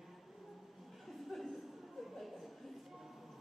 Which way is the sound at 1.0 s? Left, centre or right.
Centre.